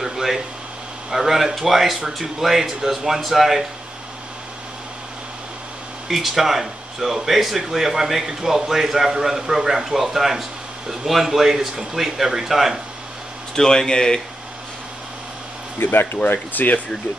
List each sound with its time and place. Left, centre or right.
0.0 s a sound: centre
1.1 s speech: centre
6.0 s speech: centre
13.6 s speech: centre
15.8 s speech: left
16.3 s speech: left